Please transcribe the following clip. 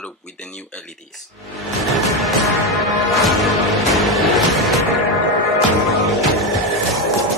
Look with the new LEDs.